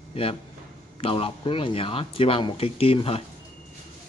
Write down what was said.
Dạ. Đầu lọc rất là nhỏ, chỉ bằng một cây kim thôi.